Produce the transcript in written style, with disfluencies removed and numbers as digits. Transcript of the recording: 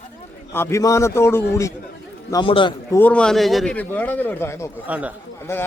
അഭിമാനത്തോടു കൂടി നമ്മുടെ ടൂർ മാനേജർ അല്ല.